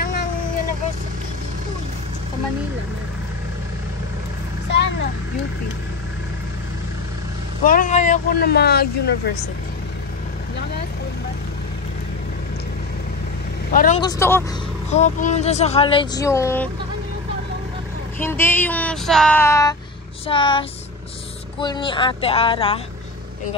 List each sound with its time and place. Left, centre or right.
4.6 s a sound: left
7.6 s speech: left
13.7 s speech: left
14.9 s speech: centre
18.2 s a sound: centre
20.2 s speech: centre